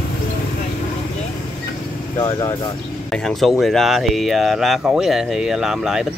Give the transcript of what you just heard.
Rồi. Hàng su này ra thì ra khối rồi thì làm lại bít.